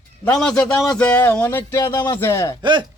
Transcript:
দাম আছে, দাম আছে, অনেকটা দাম আছে। হে।